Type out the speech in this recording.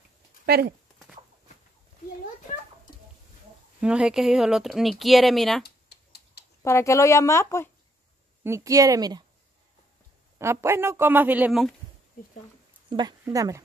Espérese. ¿Y el otro? No sé qué hizo el otro. Ni quiere, mira. ¿Para qué lo llamas, pues? Ni quiere, mira. Ah, pues no coma, Filemón. Va, dámelo.